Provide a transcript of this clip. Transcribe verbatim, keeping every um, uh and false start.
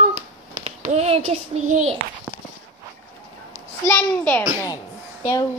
Yeah, just be here. Slenderman. The.